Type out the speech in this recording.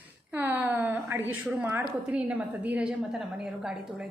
ಅಡುಗೆ ಶುರು ಮಾಡ್ಕೋತೀನಿ. ಇನ್ನು ಮತ್ತು ಧೀರಜ ಮತ್ತು ನಮ್ಮ ಮನೆಯವರು ಗಾಡಿ ತೊಳೆ.